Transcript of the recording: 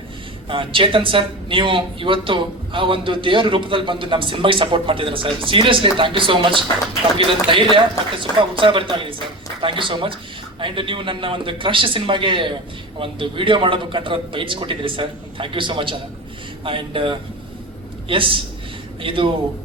Chetan sir, ನೀವು ಇವತ್ತು ಆ ಒಂದು ದೇವರ ರೂಪದಲ್ಲಿ ಬಂದು ನಮ್ಮ ಸಿನಿಮಾಗೆ ಸಪೋರ್ಟ್ ಮಾಡ್ತಿದ್ದಾರೆ sir. Seriously, thank you so much. ನಮಗೆ ಇದೊಂದು ಧೈರ್ಯ ಮತ್ತು ತುಂಬ ಉತ್ಸಾಹ ಬರ್ತಾ ಇದೆ sir. Thank you so much. And ನೀವು ನನ್ನ ಒಂದು ಕ್ರಶ್ ಸಿನಿಮಾಗೆ ಒಂದು ವಿಡಿಯೋ ಮಾಡೋ ಮುಖಾಂತರ ಬೈಟ್ಸ್ ಕೊಟ್ಟಿದ್ದೀರಿ sir. Thank you so much. And yes, ಇದು.